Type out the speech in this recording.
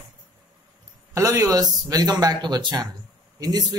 Hello viewers, welcome back to our channel. In this